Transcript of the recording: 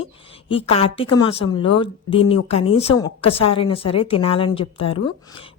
ఈ కార్తీక మాసంలో దీన్ని కనీసం ఒక్కసారైనా సరే తినాలని చెప్తారు.